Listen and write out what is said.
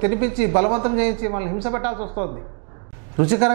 తినిపించి బలవంతం చేయించి మనల్ని హింస పెట్టాల్సి వస్తుంది. రుచికరంగా.